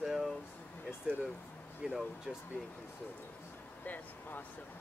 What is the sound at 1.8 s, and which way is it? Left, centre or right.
Speech, centre.